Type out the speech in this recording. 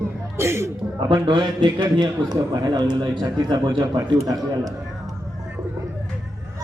आपण डोळ्यात देखत या कुस्त्या पाहायला लागलेलो आहे. छातीचा बोजा पाठीव टाकलेला आहे.